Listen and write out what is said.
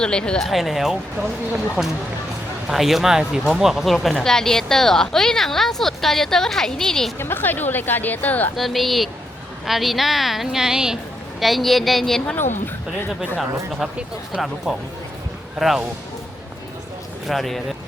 เลยเธออะ ใช่แล้วแล้วที่นี่ก็มีคนตายเยอะมากสิ เพราะเมื่อก่อนเขาสู้รบกันน่ะ Gladiator เหรอเฮ้ย หนังล่าสุด Gladiator ก็ถ่ายที่นี่นี่ ยังไม่เคยดูเลย Gladiator เดินไปอีก arena นั่นไง ใจเย็นใจเย็นพ่อหนุ่ม ตอนนี้จะเป็นสนามรบนะครับ สนามรบของเรา Gladiator